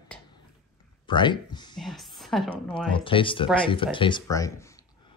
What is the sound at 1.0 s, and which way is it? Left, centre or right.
Speech, centre.